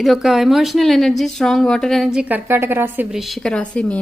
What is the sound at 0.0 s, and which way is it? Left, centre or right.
A woman's voice, centre.